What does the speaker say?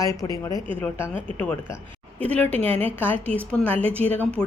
കായപ്പൊടിയും കൂടെ ഇതിലോട്ടങ്ങ് ഇട്ട് കൊടുക്കുക. ഇതിലോട്ട് ഞാൻ 1/4 ടീസ്പൂൺ നല്ല ജീരകം.